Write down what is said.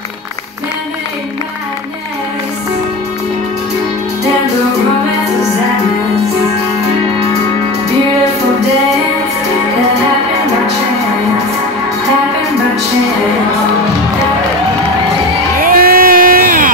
Man-made madness and the romance of sadness. Beautiful dance that happened by chance, happened by chance. Yeah!